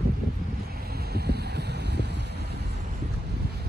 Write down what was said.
(no speech)